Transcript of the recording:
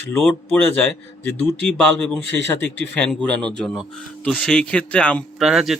Load পড়ে যায় যে দুটি বাল্ব এবং সেই সাথে একটি ফ্যান ঘোরানোর জন্য। তো সেই ক্ষেত্রে আপনারা যে